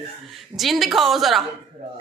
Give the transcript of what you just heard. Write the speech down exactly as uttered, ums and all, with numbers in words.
जिन दिखाओ जरा।